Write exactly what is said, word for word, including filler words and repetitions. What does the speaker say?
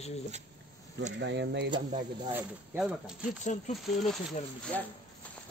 Dur ben yanına gideyim belki daha iyidir. Gel bakalım. Git sen tut da öyle çekelim bir tane. Gel.